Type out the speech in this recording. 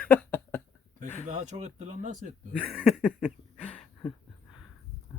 Peki daha çok etti lan, nasıl etti?